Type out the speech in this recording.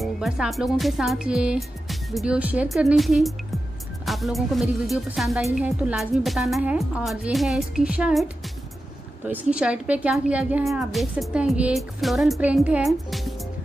बस आप लोगों के साथ ये वीडियो शेयर करनी थी। आप लोगों को मेरी वीडियो पसंद आई है तो लाजमी बताना है। और ये है इसकी शर्ट। तो इसकी शर्ट पे क्या किया गया है आप देख सकते हैं, ये एक फ्लोरल प्रिंट है।